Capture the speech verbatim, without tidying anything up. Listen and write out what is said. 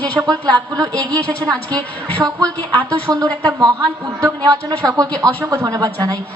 যে সকল ক্লাবগুলো এগিয়ে এসেছেন আজকে, সকলকে এত সুন্দর একটা মহান উদ্যোগ নেওয়ার জন্য সকলকে অসংখ্য ধন্যবাদ জানাই।